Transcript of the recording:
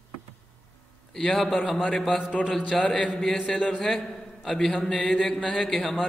यहाँ पर हमारे पास total 4 FBA sellers है। अभी हमने ये देखना है कि हमारे।